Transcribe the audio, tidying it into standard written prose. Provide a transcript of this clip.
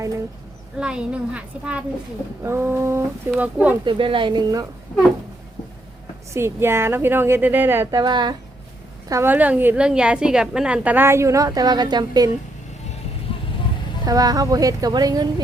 หนึ่ง ไหลหนึ่ง50,000สิ โอ้ถือว่ากว้างเติบได้ไหลหนึ่งเนาะ ฉีดยาเนาะพี่น้องเฮ็ดได้แหละแต่ว่า คำว่าเรื่องหืดเรื่องยาสิกับมันอันตรายอยู่เนาะแต่ว่าก็จำเป็น ถ้าว่าเฮาบ่เฮ็ดก็บ่ได้เงิน